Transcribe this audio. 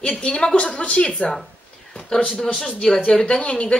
И не могу ж отлучиться. Короче, думаю, что ж делать? Я говорю, да не, не.